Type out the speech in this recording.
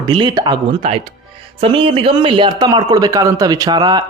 Delete ಆಗುವಂತಾಯಿತು. Sameer Nigam ಇಲ್ಲಿ ಅರ್ಥ ಮಾಡ್ಕೊಳ್ಬೇಕಾದಂಥ ವಿಚಾರ.